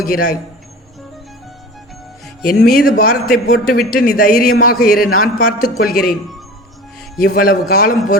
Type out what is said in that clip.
போகிறாய். என் மீது பாரத்தை போட்டுவிட்டு நீ தைரியமாக இரு, நான் பார்த்துக் கொள்கிறேன். இவ்வளவு காலம்.